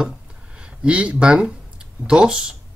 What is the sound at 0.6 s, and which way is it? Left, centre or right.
Speech, centre.